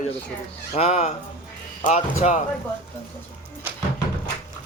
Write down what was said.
হ্যাঁ, আচ্ছা।